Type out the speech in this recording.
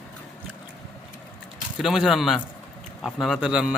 কিরকম হয়েছে রান্না? আপনার হাতের রান্না?